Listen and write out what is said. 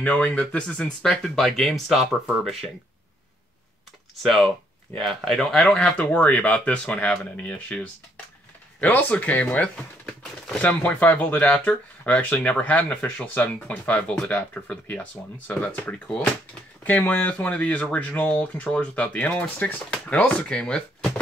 Knowing that this is inspected by GameStop Refurbishing. So, yeah, I don't have to worry about this one having any issues. It also came with a 7.5 volt adapter. I've actually never had an official 7.5 volt adapter for the PS1, so that's pretty cool. Came with one of these original controllers without the analog sticks. It also came with